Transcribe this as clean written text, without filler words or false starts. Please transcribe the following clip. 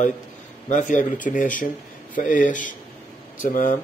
ما في agglutination، فايش؟ تمام.